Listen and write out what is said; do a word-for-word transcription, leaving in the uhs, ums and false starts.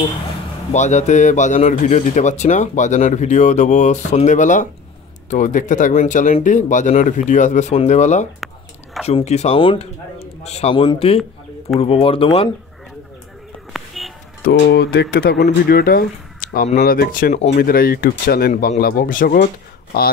বাজাতে বাজানোর ভিডিও দিতে পারছি না, বাজানোর ভিডিও দেবো সন্ধেবেলা। তো দেখতে থাকবেন চ্যানেলটি, বাজানোর ভিডিও আসবে সন্ধেবেলা। চুমকি সাউন্ড, সামন্তী, পূর্ব বর্ধমান। তো দেখতে থাকুন ভিডিওটা। আপনারা দেখছেন অমিত রায় YouTube channel Bangla box জগৎ। আর।